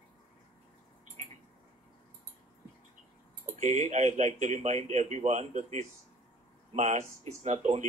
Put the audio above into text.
Okay, I'd like to remind everyone that this Mass is not only